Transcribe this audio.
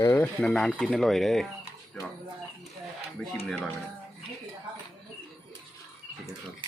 อ นานๆกินอร่อยเลย เดี๋ยว ไม่ชิมเลยอร่อยไหม ชิมนะครับ